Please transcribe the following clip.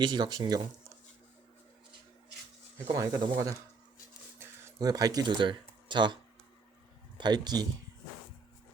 시각신경. 할 거면 아니까 넘어가자. 눈의 밝기 조절. 자, 밝기.